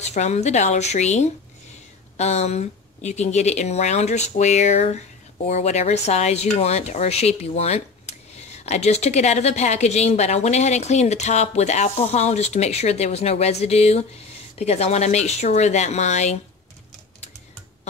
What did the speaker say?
From the Dollar Tree. You can get it in round or square or whatever size you want or shape you want. I just took it out of the packaging, but I went ahead and cleaned the top with alcohol just to make sure there was no residue, because I want to make sure that my